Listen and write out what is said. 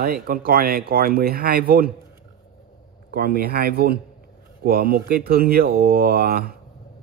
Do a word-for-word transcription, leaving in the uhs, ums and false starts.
Đấy, con còi này còi mười hai vôn, còi mười hai vôn của một cái thương hiệu.